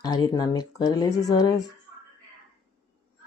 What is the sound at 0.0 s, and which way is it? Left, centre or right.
A woman's voice, centre.